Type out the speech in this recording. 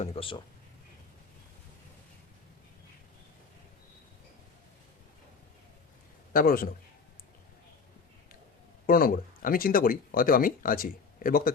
সন্নিকর্ষ। তারপর প্রশ্ন 15 নম্বর, আমি চিন্তা করি অতএব আমি আছি, এর বক্তা।